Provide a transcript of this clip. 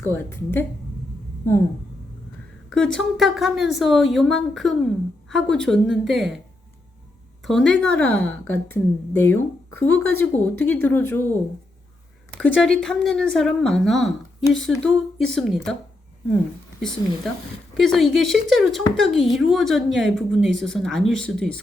것 같은데? 그 청탁하면서 요만큼 하고 줬는데 더 내놔라 같은 내용? 그거 가지고 어떻게 들어줘? 그 자리 탐내는 사람 많아. 일 수도 있습니다. 있습니다. 그래서 이게 실제로 청탁이 이루어졌냐의 부분에 있어서는 아닐 수도 있을